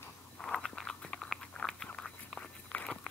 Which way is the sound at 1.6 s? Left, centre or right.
Left.